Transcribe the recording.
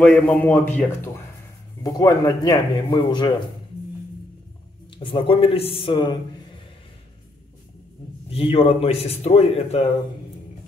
Объекту. Буквально днями мы уже знакомились с ее родной сестрой. Это